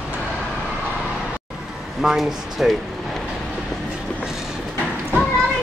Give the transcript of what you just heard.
Minus 2.